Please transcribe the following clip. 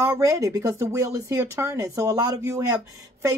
Already, because the wheel is here turning. So a lot of you have faced